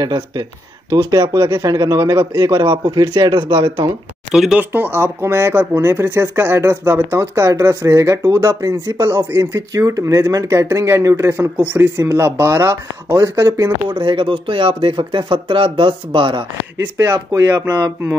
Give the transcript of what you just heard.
Address पे, तो उस पर आपको जाके सेंड करना होगा। मैं एक बार आपको फिर से एड्रेस बता देता हूँ। तो जी दोस्तों आपको मैं एक बार पुणे फिर से इसका एड्रेस बता देता हूँ। इसका एड्रेस रहेगा to the principal of institute management catering and nutrition Kufri Shimla 12। और इसका जो पिन कोड रहेगा दोस्तों ये आप देख सकते हैं 171012। इस पर आपको ये अपना